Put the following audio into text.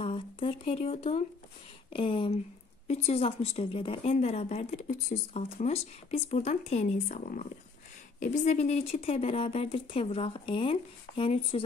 Saatdır periodu. 360 dövr edər. N bərabərdir 360. Biz buradan T-ni hesablamalıyıq. Biz də bilirik ki, T bərabərdir T vuraq N. Yəni 360.